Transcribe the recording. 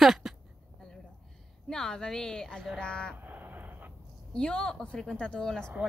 Allora, no, vabbè, allora, io ho frequentato una scuola.